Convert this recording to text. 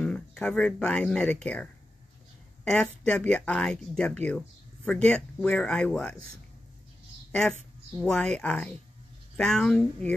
Covered by Medicare. FWIW, forget where I was. FYI, found